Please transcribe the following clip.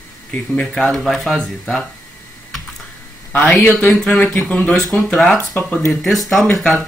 O que que o mercado vai fazer, tá? Aí eu tô entrando aqui com dois contratos para poder testar o mercado.